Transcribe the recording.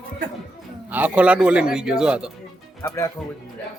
આખો લાડવો લઈને વહી ગયો જો આ તો. આપણે આખો.